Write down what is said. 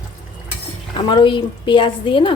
আমার ওই পেঁয়াজ দিয়ে না।